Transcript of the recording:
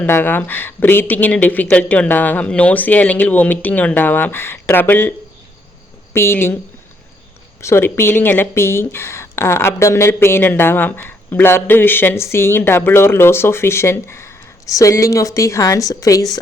ഉണ്ടാകാം, ബ്രീത്തിങ്ങിന് ഡിഫിക്കൽറ്റി ഉണ്ടാകാം, നോസിയ അല്ലെങ്കിൽ വോമിറ്റിംഗ് ഉണ്ടാവാം, trouble peeling, sorry, peeling അല്ല, peeing, abdominal pain ഉണ്ടാവാം, blurred vision, seeing double or loss of vision, swelling of the hands, face.